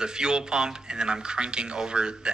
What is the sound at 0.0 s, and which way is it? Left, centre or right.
Speech, centre.